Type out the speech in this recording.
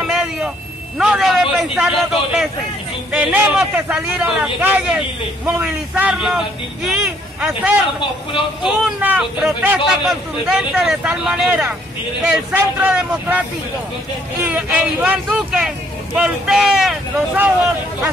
Medio no debe pensarlo dos veces. Tenemos que salir a las calles, movilizarnos y hacer una protesta contundente de tal manera que el Centro Democrático e Iván Duque voltee los ojos.